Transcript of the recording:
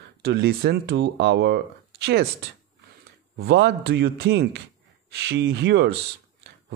To listen to our chest. What do you think she hears?